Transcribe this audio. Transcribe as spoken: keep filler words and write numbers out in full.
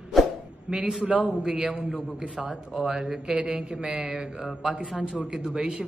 मेरी सुलह हो गई है उन लोगों के साथ और कह रहे हैं कि मैं पाकिस्तान छोड़ के दुबई शिफ्ट।